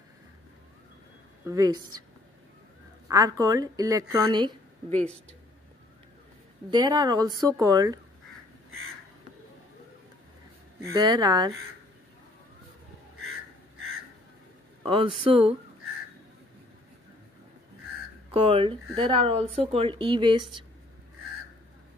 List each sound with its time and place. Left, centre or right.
1.4 s a woman's voice: centre
3.1 s a woman's voice: centre
6.7 s a woman's voice: centre
10.8 s a woman's voice: centre
14.8 s speech: right
18.3 s speech: right